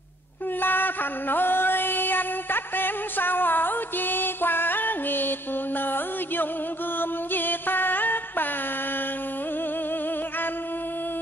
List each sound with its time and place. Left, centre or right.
0.6 s music: left
5.8 s a sound: left
7.0 s music: left